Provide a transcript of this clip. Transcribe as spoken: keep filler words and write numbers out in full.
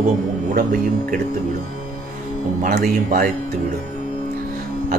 உன் உடம்பையும் கெடுத்துவிடும், உன் மனதையும் பாதித்துவிடும்.